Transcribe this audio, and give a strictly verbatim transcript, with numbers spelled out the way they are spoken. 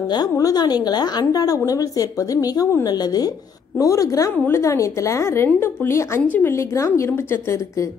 முழு தானியங்களை அன்றாட உணவில் சேர்ப்பது மிகவும் நல்லது. நூறு கிராம் முழு தானியத்தில் ரெண்டு புள்ளி அஞ்சு மில்லி கிராம் இரும்புச்சத்து இருக்கு.